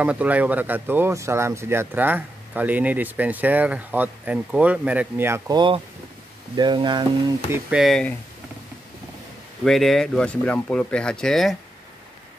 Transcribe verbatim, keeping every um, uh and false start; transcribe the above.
Warahmatullahi wabarakatuh. Salam sejahtera. Kali ini dispenser hot and cool merek Miyako dengan tipe W D dua sembilan nol P H C.